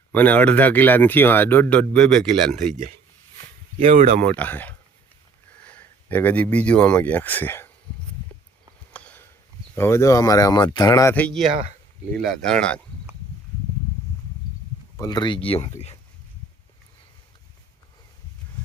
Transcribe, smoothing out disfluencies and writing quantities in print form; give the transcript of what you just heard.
મને અડધા કિલાનું થયું, આ દોઢ દોઢ બે બે કિલાનું થઈ જાય, એવડા મોટા હે. એક હજી બીજું આમાં ક્યાંક છે. હવે જો અમારે આમાં ધાણા થઈ ગયા, લીલા ધાણા પલરી ગયું હતું.